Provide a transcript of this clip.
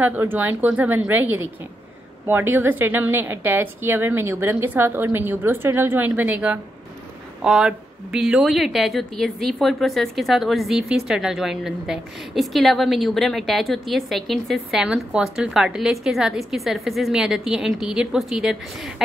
और जॉइंट कौन सा बन रहा है ये देखें, body of the sternum ने अटैच किया हुआ है मैन्यूब्रम के साथ और मैन्यूब्रोस्टर्नल जॉइंट बनेगा। और बिलो ये अटैच होती है ज़ीफॉइड प्रोसेस के साथ और ज़ीफी स्टर्नल जॉइंट बनता है। इसके अलावा मैन्यूब्रम अटैच होती है सेकंड से seventh costal cartilage के साथ। इसकी सरफेसेस में आ जाती है एंटीरियर पोस्टीरियर।